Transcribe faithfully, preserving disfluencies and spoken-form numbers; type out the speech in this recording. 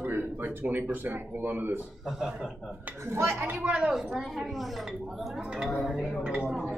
Weird, like twenty percent. Hold on to this. What? I need one of those. Brennan, hand me one of those.